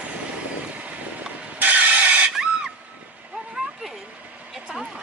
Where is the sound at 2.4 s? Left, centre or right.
Centre.